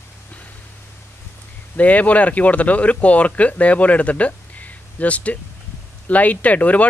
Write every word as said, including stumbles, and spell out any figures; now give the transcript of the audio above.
ഇതേപോലെ ഇറക്കി കൊടുത്തിട്ട് ഒരു കോർക്ക് ഇതേപോലെ എടുത്തിട്ട് ജസ്റ്റ് ലൈറ്റായിട്ട് ഒരുപാട്.